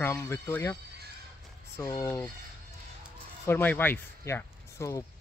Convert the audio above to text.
From Victoria. So for my wife, yeah. So.